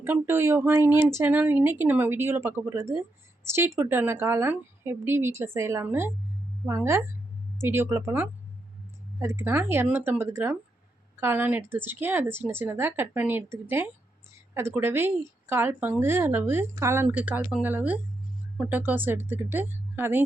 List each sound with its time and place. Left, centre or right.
0.0 s speech: centre